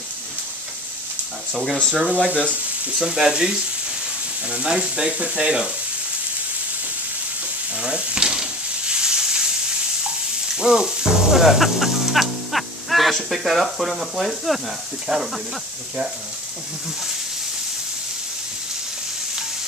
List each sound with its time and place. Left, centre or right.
1.5 s speech: centre
2.1 s speech: left
3.0 s speech: centre
7.8 s frying: centre
10.5 s music: centre